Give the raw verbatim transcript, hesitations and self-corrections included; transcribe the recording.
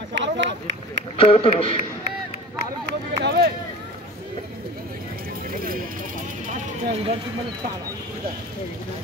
চৌত্রিশ।